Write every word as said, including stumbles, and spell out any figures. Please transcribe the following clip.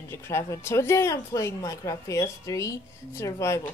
NinjaCraft, and today I'm playing Minecraft P S three Survival.